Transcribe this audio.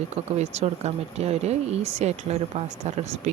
ഒക്കെ വെച്ച് കൊടുക്കാൻ പറ്റിയ ഒരു ഈസി ആയിട്ടുള്ള ഒരു പാസ്ത റെസിപ്പി.